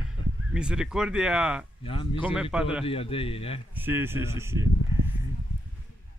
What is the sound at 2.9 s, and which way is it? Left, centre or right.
Speech, centre.